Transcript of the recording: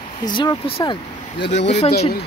It's 0%. Yeah, then when